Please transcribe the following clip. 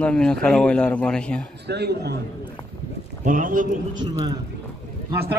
Meni karavoylari bor ekan. Bolani ruhini tushirma.